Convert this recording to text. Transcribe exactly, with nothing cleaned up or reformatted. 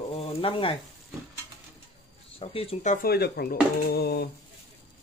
năm ngày. Sau khi chúng ta phơi được khoảng độ.